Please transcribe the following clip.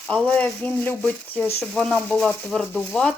Але він любить, щоб вона була твердувата.